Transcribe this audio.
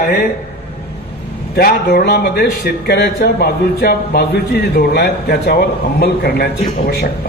आहे, त्या धोरणामध्ये शेतकऱ्याच्या बाजूची जी धोरणं आहेत त्याच्यावर अंमल करण्याची आवश्यकता.